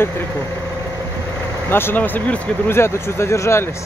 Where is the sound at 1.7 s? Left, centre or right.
Left.